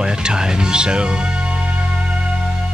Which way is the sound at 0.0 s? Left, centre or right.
Centre.